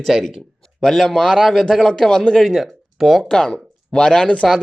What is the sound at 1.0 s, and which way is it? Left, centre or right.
Speech, left.